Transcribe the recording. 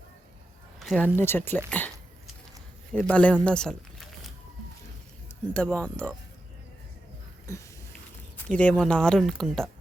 ఇవన్నీ చెట్లే. ఇది భలే ఉంది అసలు, ఎంత బాగుందో. ఇదేమో నారు అనుకుంటా.